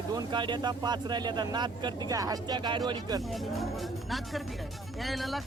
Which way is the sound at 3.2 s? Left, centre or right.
Centre.